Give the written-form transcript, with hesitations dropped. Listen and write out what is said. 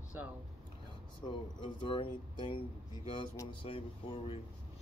So, is there anything you guys want to say before we?